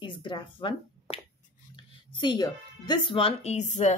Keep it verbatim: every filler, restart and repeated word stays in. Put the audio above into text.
Is graph one. See here, this one is uh,